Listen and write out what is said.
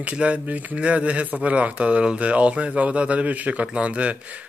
Birikimler de hesaplara aktarıldı. Altın hesabı da talebi 3'e katlandı.